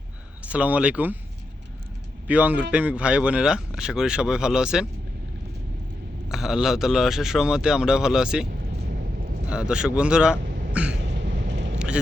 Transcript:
আসসালামু আলাইকুম প্রিয় আঙ্গুর প্রেমিক ভাই বোনেরা, আশা করি সবাই ভালো আছেন। আল্লাহ তাআলার অশেষ রহমতে আমরা ভালো আছি। দর্শক বন্ধুরা,